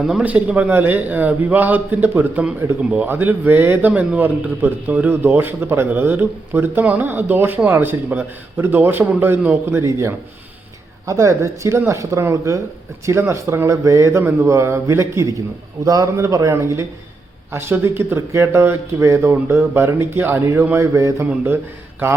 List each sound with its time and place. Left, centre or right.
0.2 s a man's voice: centre
9.8 s speech: right